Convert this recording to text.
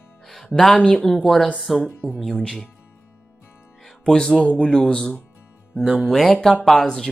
Dá-me um coração humilde, pois o orgulhoso não é capaz de